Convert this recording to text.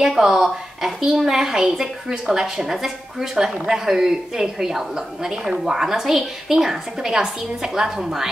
一個 theme 咧係即係 cruise collection 啦，即係 cruise collection 即係去遊輪嗰啲去玩啦，所以啲顏色都比較鮮色啦，同埋。